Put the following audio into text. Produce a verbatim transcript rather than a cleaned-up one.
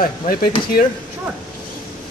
Hi, my pet is here. Sure.